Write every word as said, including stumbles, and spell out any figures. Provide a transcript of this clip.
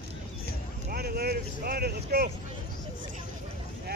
Find it, ladies. Find it. Let's go.